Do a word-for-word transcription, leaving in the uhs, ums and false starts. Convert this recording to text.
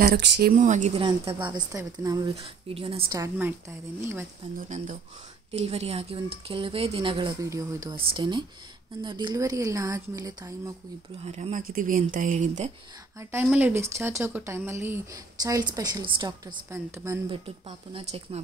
ಎಲ್ಲರೂ ಕ್ಷೇಮವಾಗಿದ್ದೀರಾ ಅಂತ ಭಾವಿಸ್ತಾ ಇವತ್ತು ನಾವು ವಿಡಿಯೋನ ಸ್ಟಾರ್ಟ್ ಮಾಡ್ತಾ ಇದ್ದೀನಿ. ಇವತ್ತು ಬಂದು ನಂದು ಡೆಲಿವರಿ ಆಗಿ ಒಂದು ಕೆಲವೇ ದಿನಗಳ ವಿಡಿಯೋ ಇದು ಅಷ್ಟೇ. ನನ್ನ ಡೆಲಿವರಿ ಎಲ್ಲ ಆದಮೇಲೆ ತಾಯಿ ಮಗು ಇಬ್ಬರು ಆರಾಮಾಗಿದ್ದೀವಿ ಅಂತ ಹೇಳಿದ್ದೆ. ಆ ಟೈಮಲ್ಲಿ ಡಿಸ್ಚಾರ್ಜ್ ಆಗೋ ಟೈಮಲ್ಲಿ child specialist doctors ಬಂತು ಬಂದುಬಿಟ್ಟು ಪಾಪುನ ಚೆಕ್ ಮಾಡಿ.